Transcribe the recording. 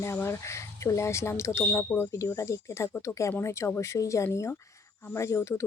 আবার চলে আসলাম। তো তোমরা পুরো ভিডিওটা দেখতে থাকো, তো কেমন হয়েছে অবশ্যই জানিও। আমরা যেহেতু।